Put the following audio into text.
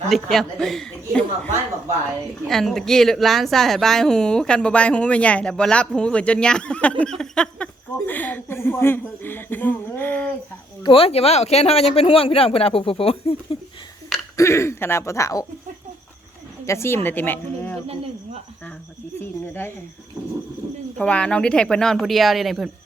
เดียว ตะกี้หมักบ้านหมักบ่าย อันตะกี้ร้านซ่าให้บายหูคันบ่บายหูแม่ใหญ่น่ะบ่รับหูเพิ่นจนยาว กบแทนเป็นห่วงเพิ่นนะพี่น้องเอ้ยเฒ่า โอ้ยอย่าว่าแค่นั้นก็ยังเป็นห่วงพี่น้องพุ่นน่ะผู้ๆๆขนาดบ่เฒ่าจะซีมเลยติแม่ แล้ว เป็นหนึ่งว่ะ อ้าวสิซิมเนี่ยได้ เพราะว่าน้องดิเทคเพิ่นนอนผู้เดียวเดี๋ยวนี้เพิ่น